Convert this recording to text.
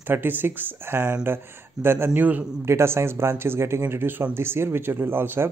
36, and then a new data science branch is getting introduced from this year, which will also have